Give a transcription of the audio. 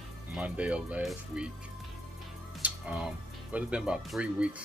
Monday of last week. But it's been about 3 weeks.